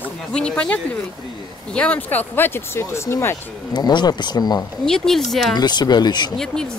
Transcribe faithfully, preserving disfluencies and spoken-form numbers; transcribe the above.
Вы непонятливый? Я вам сказала, хватит все это снимать. Ну, можно я поснимаю? Нет, нельзя. Для себя лично. Нет, нельзя.